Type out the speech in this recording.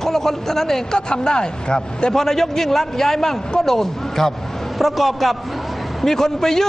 คนละคนเท่านั้นเองก็ทำได้ ครับ แต่พอนายกยิ่งลักษณ์ย้ายมั่งก็โดน ครับ ประกอบกับมีคนไปยื่น